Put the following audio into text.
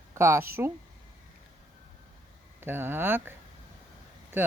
Кашу. Так.